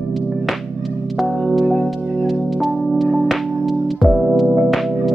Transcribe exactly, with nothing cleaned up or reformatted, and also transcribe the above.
(no speech)